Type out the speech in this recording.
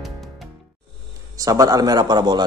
Sahabat Almera Parabola,